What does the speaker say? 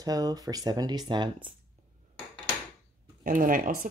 Toe for 70 cents. And then I also